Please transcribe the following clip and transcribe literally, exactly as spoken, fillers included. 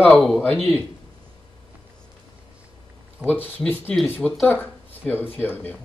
Тау, они вот сместились вот так, сферу Ферми.